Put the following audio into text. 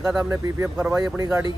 था हमने PPF करवाई अपनी गाड़ी।